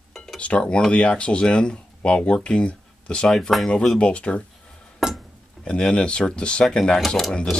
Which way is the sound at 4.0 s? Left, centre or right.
Centre.